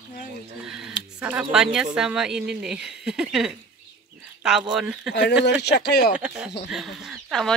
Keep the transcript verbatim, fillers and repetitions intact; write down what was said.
Sarapannya sama ini nih. Tawon. Arıları çakıyor. Tawon.